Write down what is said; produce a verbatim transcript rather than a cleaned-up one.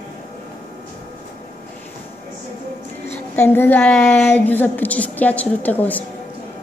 Pensate Giuseppe ci schiaccia tutte cose.